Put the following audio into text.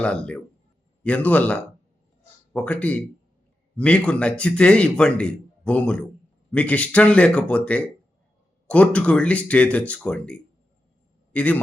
లేవు. ఎందువల్ల? ఒకటి, మీకు నచ్చితే ఇవ్వండి భూములు, మీకు ఇష్టం లేకపోతే కోర్టుకు వెళ్ళి స్టే తెచ్చుకోండి. ఇది.